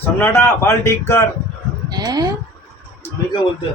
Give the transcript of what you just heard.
सन्नाटा, बाल ठीक कर। हैं? मैं क्या बोलते?